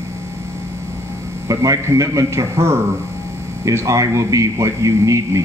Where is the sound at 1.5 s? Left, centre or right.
Right.